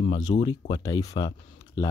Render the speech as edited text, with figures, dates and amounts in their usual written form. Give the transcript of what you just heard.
Mazuri kwa taifa la.